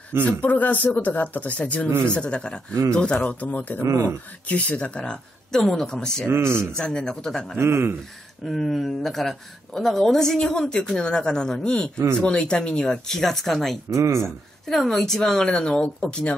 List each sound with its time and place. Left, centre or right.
0.4 s speech: left
1.9 s speech: right
2.1 s speech: centre
3.8 s speech: right
4.5 s speech: centre
6.3 s speech: right
6.8 s speech: centre
7.5 s speech: right
8.5 s speech: centre
13.8 s speech: right
14.2 s speech: centre